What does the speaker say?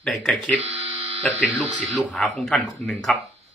ได้ใกล้ชิด และเป็นลูกศิษย์ลูกหาของท่านคนหนึ่งครับ